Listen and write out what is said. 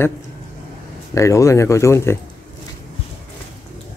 Đầy đủ rồi nha cô chú anh chị.